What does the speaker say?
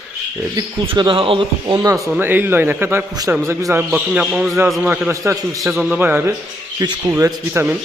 Bir kuluçka daha alıp ondan sonra Eylül ayına kadar kuşlarımıza güzel bir bakım yapmamız lazım arkadaşlar. Çünkü sezonda bayağı bir güç, kuvvet, vitamin.